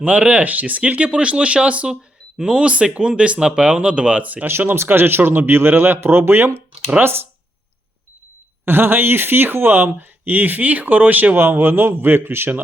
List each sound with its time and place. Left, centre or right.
0.0 s speech: right
4.4 s speech: right
8.6 s speech: right